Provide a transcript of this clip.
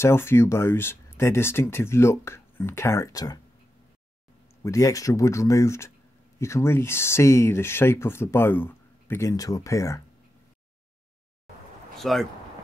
Self-yew bows their distinctive look and character. With the extra wood removed, you can really see the shape of the bow begin to appear. So,